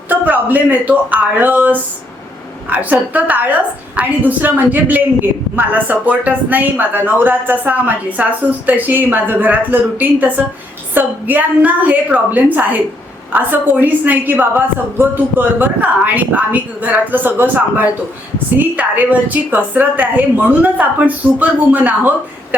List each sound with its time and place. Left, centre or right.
0.1 s a woman's voice: right